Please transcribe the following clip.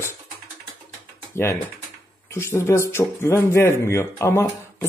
Yani tuşları biraz çok güven vermiyor ama bu